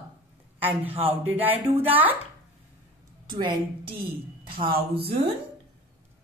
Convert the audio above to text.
And how did I do that? 20,000.